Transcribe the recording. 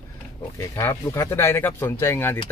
โอเคครับ ลูกค้าท่านใดนะครับสนใจงานติด